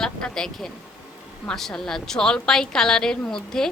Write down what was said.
কালারটা দেখেন মাশাআল্লাহ, জলপাই কালারের মধ্যে।